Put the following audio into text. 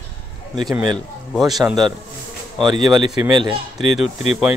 देखिए मेल बहुत शानदार, और ये वाली फीमेल है 3 to 3.